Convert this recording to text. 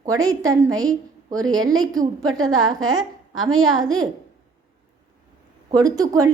கொடைத்தன்மை ஒரு எல்லைக்கு உட்பட்டதாக அமையாது. கொடுத்து.